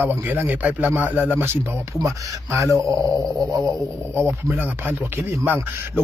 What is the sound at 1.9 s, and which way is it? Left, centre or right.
Speech, right.